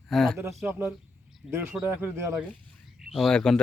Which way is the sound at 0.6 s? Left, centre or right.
Centre.